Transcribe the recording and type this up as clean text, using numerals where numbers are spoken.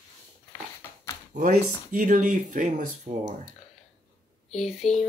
What is Italy famous for? Is.